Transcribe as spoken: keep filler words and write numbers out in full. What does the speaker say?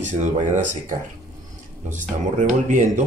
Y se nos vayan a secar. Los estamos revolviendo.